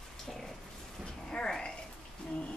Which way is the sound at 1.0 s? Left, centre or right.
Left.